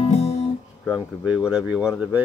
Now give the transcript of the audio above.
Drum could be whatever you want it to be.